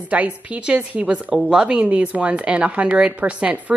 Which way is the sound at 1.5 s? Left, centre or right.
Centre.